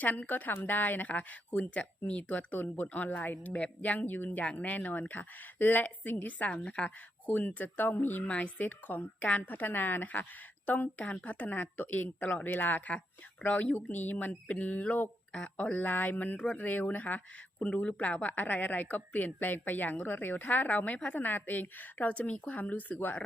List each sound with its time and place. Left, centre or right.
0.0 s speech: left
15.3 s speech: centre